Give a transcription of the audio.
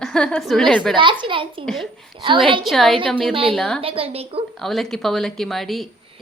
ಸುಳ್ಳು ಹೇಳ್ಬೇಡ. Last last ಇದೆ. ಶೂ ಹೆಚ್ಚು ಐಟಮ್ ಇರಲಿಲ್ಲ. ತಗೊಳ್ಬೇಕು. ಅವಲಕ್ಕಿ ಪವಲಕ್ಕಿ ಮಾಡಿ.